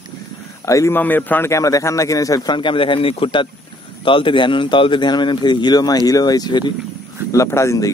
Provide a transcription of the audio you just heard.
अहिले म मेरो फ्रन्ट क्यामेरा देखान्न, किनभने फ्रन्ट क्यामेरा देखाउने खुट्टा तलतिर ध्यान, तलतिर ध्यान भने फेरि हिलोमा हिलो भएपछि फेरि लफडा जिन्दगी।